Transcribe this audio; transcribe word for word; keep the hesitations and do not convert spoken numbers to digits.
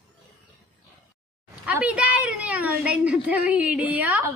അപ്പൊ ഇതായിരുന്നു ഞങ്ങളുടെ ഇന്നത്തെ വീഡിയോ.